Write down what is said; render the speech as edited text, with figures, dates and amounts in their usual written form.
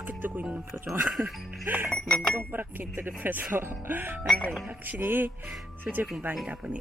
이렇게 뜨고 있는 표정. 눈 동그랗게 뜨고 표정. 확실히 수제 공방이다 보니까.